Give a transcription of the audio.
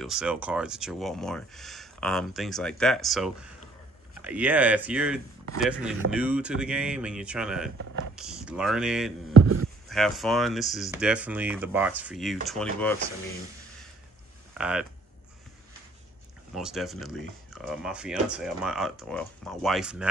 Sell cards at your Walmart, things like that. So yeah, if you're definitely new to the game and you're trying to learn it and have fun, this is definitely the box for you. 20 bucks. I mean, I most definitely, my fiance, my wife now.